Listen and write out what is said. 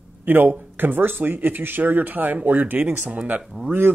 You know, conversely, if you share your time or you're dating someone that really,